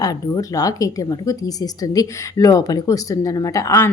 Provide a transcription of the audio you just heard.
ఆ door lock అయితే మటుకు తీసేస్తుంది, లోపలికి వస్తుందన్నమాట. ఆ.